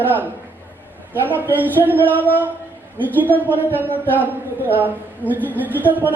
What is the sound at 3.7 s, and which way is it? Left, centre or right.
A man's voice, right.